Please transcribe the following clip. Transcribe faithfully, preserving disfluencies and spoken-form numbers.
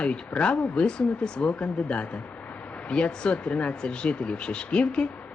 Мають право висунути свого кандидата. п'ятсот тринадцять жителів Шишківки.